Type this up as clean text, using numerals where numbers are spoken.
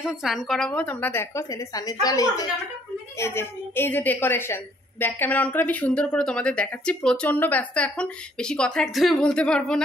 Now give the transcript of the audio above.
এখন স্নান করাবো, তোমরা দেখো ছেলে স্নানের জল। এই যে decoration, back camera on করে আমি সুন্দর করে তোমাদের দেখাচ্ছি। প্রচন্ড ব্যস্ত এখন, বেশি কথা একদমই বলতে পারবো না।